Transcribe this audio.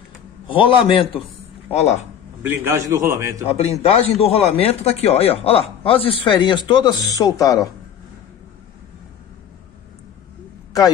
Rolamento, ó lá. A blindagem do rolamento. A blindagem do rolamento tá aqui, ó. Aí, ó. Ó lá. As esferinhas todas soltaram, ó. Caiu.